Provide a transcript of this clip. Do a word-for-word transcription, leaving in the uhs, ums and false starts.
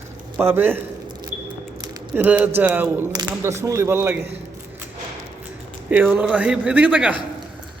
পাবে রেজাউল, নামটা শুনলে ভালো লাগে। এ হলো রাহিব, এদিকে তাকা।